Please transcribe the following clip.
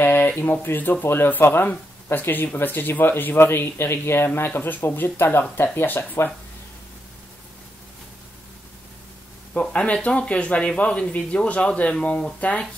Et mon pseudo pour le forum, parce que j'y vais régulièrement, comme ça je suis pas obligé de tout leur taper à chaque fois. Bon, admettons que je vais aller voir une vidéo genre de mon temps.